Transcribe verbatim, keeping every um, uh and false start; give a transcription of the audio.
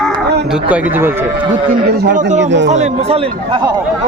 দুধ কয় কেজি বলছে? দু তিন কেজি, সাড়ে তিন কেজি হবে।